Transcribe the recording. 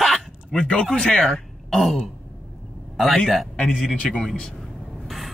With Goku's hair. Oh, I like that. And he's eating chicken wings.